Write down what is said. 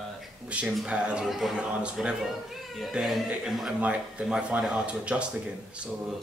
Shin pads or body harness, whatever, then they might find it hard to adjust again. So.